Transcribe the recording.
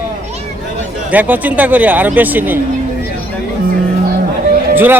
দেখো চিন্তা করি আরো বেশি নেই। জোড়া।